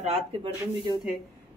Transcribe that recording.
रात के बर्तन भी जो थे।